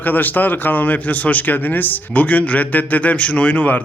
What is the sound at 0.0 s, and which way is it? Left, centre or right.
Speech, left.